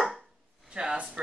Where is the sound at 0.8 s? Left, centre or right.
Right.